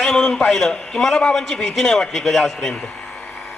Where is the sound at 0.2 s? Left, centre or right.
Centre.